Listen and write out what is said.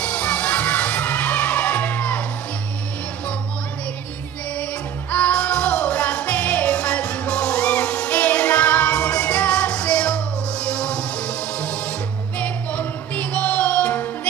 Así como te quise, ahora te maldigo. El amor se hace odio, lo probé contigo.